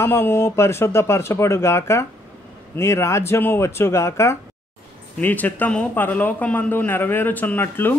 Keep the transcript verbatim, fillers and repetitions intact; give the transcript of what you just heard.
నామము పరిశుద్ధపరచబడుగాక, నీ రాజ్యము వచ్చుగాక, నీ చిత్తము పరలోకమందు నెరవేరుచున్నట్లు.